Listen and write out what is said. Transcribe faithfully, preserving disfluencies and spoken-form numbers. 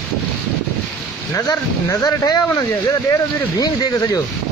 नजर नजर ठहियो उन जे ॾेरो ॿेरो भींग थिए सॼो।